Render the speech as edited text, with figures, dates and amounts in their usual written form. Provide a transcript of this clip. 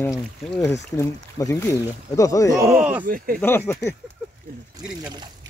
Tiene más de un kilo. Dos todavía. Dos. Dos todavía. Gringa.